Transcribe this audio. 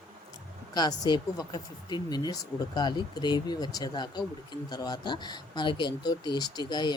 కాసేపు ఒక 15 మినిట్స్ ఉడకాలి. గ్రేవీ వచ్చేదాకా ఉడికిన తర్వాత మనకి ఎంతో టేస్టీగా.